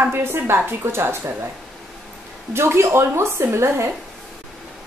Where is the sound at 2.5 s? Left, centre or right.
Right.